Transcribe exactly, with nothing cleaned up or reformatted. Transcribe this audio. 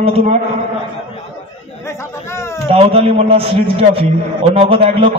নতুন হাট দাউদ আলী মোল্লা স্মৃতি ট্রফি ও নগদ এক লক্ষ।